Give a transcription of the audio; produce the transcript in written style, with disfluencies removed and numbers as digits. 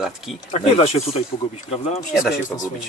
Dodatki. Tak nie da się tutaj pogubić, prawda? Nie da się pogubić.